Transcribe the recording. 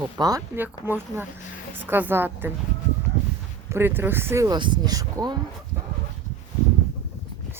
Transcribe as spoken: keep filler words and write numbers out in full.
Снігопад, як можна сказати. Притрусило сніжком.